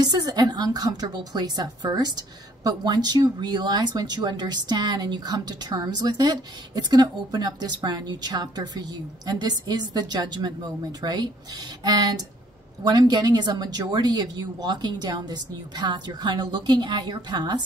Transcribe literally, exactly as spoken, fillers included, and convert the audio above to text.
This is an uncomfortable place at first, but once you realize, once you understand and you come to terms with it, it's gonna open up this brand new chapter for you. And this is the judgment moment, right? And what I'm getting is a majority of you walking down this new path. You're kind of looking at your past.